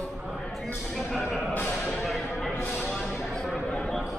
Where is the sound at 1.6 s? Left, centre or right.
Centre.